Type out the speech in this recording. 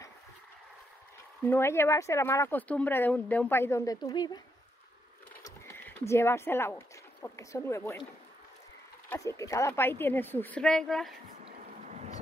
No es llevarse la mala costumbre de un país donde tú vives, llevársela a otro, porque eso no es bueno. Así que cada país tiene sus reglas.